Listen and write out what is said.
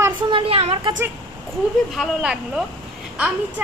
Personally আমার কাছে খুবই ভালো লাগলো। আমি।